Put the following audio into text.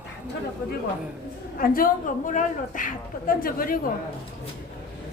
다 털어버리고 안 좋은 거 물알로 다 던져버리고.